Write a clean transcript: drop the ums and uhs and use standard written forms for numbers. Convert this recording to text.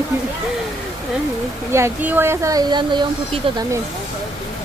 Y aquí voy a estar ayudando yo un poquito también.